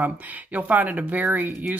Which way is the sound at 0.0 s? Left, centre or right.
Right.